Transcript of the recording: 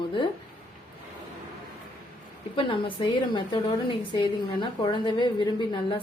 இப்போ நம்ம செய்கிற மெத்தடோடு நீங்கள் செய்தீங்கன்னா குழந்தைவே விரும்பி நல்லா.